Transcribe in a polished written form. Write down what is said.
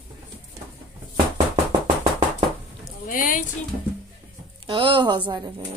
O leite. Ô, Rosária, velho.